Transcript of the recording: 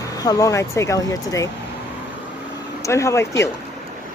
How long I take out here today and how I feel.